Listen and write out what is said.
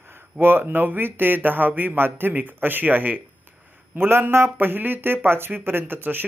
व नववी ते 10वी माध्यमिक अशी आहे. मुलांना पहिली ते पाचवीपर्यंतचं.